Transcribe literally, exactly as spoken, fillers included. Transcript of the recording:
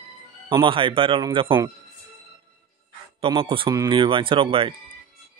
Omo hai viral wngjak phung tokma kosom ni wansa rok bai.